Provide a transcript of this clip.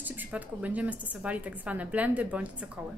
W przypadku będziemy stosowali tak zwane blendy bądź cokoły.